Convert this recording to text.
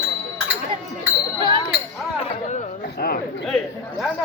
ஏண்டா?